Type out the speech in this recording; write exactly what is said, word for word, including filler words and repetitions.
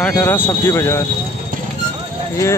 ठहरा सब्जी बाजार। ये।